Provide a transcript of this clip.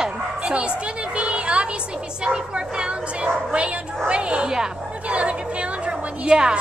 And he's going to be, obviously, if he's 74 pounds and way underweight, he'll get a 100-pounder when he's